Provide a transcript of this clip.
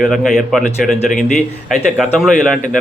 విధంగా ఏర్పాట్లు చేయడం జరిగింది. అయితే గతంలో ఇలాంటి